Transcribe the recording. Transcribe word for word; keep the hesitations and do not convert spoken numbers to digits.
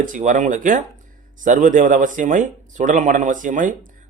பயிற்சிக்கு வரவங்களுக்கு சர்வ தேவதா வசியமை, சுடல மாடன் வசியமை.